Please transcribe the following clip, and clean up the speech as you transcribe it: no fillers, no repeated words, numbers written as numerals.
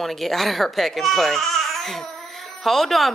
Want to get out of her pack and play. Hold on.